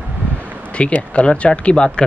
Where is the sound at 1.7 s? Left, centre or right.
Left.